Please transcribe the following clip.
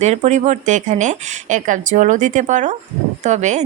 দুধের পরিবর্তে এখানে 1 কাপ জলও দিতে পারো, তবে।